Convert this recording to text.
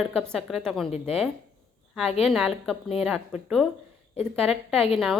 2 cup ಸಕ್ಕರೆ ತೊಗೊಂಡಿದ್ದೆ. ಹಾಗೆ 4 ಕಪ್ ನೀರು ಹಾಕಿಬಿಟ್ಟು ಇದು ಕರೆಕ್ಟಾಗಿ ನಾವು.